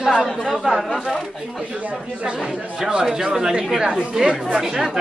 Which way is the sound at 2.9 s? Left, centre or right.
Centre.